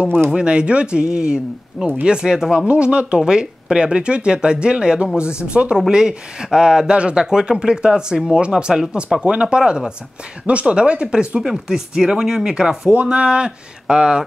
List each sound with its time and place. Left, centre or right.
0.3 s speech: centre
2.7 s speech: right
12.9 s speech: right